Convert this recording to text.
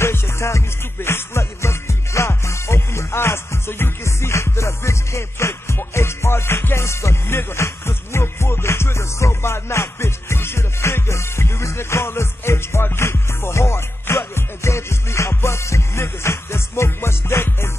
Waste your time, you stupid slut, you must be blind. Open your eyes so you can see that a bitch can't play on HRD gangster nigga, cause we'll pull the trigger. So by now, bitch, you should have figured the reason they call us HRD for hard, rugged, and dangerously a bunch of niggas that smoke much deck and